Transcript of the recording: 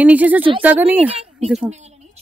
नीचे से चुपता तो नहीं है? देखो।